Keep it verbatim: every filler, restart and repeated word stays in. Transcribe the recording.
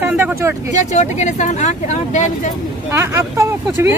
देखो चोट के, ये चोट के निशान, आंख आंख डैमेज है। अब तो वो कुछ भी।